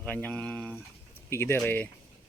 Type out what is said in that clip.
Kanyang feeder eh.